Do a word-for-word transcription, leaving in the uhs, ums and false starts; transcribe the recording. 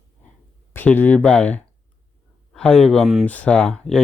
필발, 하여검사.